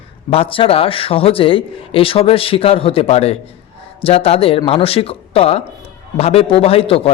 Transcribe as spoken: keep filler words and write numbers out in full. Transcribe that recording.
বাচ্চারা সহজেই এসবের শিকার হতে পারে, যা তাদের মানসিকতা ভাবে প্রবাহিত করে।